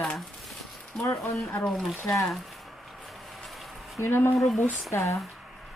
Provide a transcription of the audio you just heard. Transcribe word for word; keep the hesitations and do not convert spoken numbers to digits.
More on aroma siya. Yun namang Robusta,